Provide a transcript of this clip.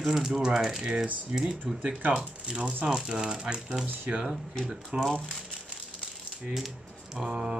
You're going to do, right, is you need to take out, some of the items here. Okay, the cloth. Okay,